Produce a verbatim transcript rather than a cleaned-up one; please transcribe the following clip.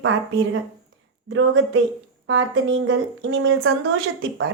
பார்ப்பீர்கள். துரோகத்தை பார்த்து நீங்கள் இனிமேல் சந்தோஷத்தை பார்ப்பீர்கள்.